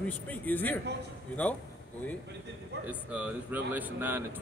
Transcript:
We speak is here, you know? Go ahead. It's this Revelation 9 and